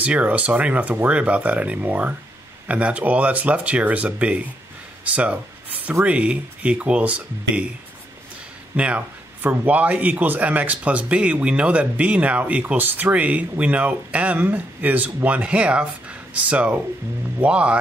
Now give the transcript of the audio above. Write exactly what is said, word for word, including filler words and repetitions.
zero, so I don't even have to worry about that anymore. And that's all that's left here is a b. So three equals b. Now, for y equals mx plus b, we know that b now equals three. We know m is one half, so y